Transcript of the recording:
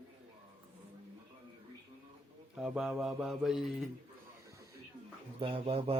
Ба-ба-ба-ба. Ба-ба-ба.